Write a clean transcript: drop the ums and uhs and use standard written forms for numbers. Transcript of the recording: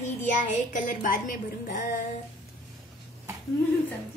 ही दिया है, कलर बाद में भरूंगा।